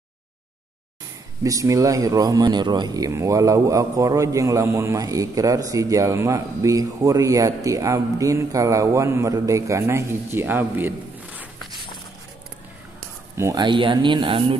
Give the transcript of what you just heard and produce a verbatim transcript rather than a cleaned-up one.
Bismillahirrahmanirrahim. Walau aqarra jeung lamun mah ikrar si jalma bi hurriyati abdin kalawan merdekana hiji abid muayyanin anu.